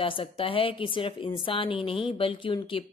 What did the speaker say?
जा सकता है कि सिर्फ इंसान ही नहीं बल्कि उनके।